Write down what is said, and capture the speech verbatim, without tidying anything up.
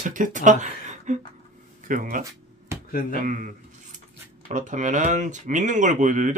시작했다? 아. 그건가? 그랬나? 음. 그렇다면은 재밌는 걸 보여드리도록.